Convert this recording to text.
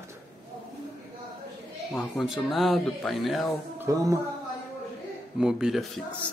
Um ar-condicionado, painel, cama, mobília fixa.